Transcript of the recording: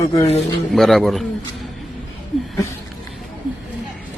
બરાબર.